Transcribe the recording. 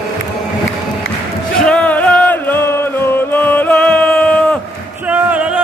Sha-la-la-la-la-la.